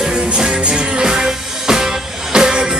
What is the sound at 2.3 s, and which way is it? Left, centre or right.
Music, right.